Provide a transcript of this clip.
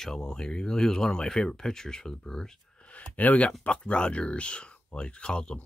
Chomo here, even though he was one of my favorite pitchers for the Brewers. And then we got Buck Rogers. Well, he's called the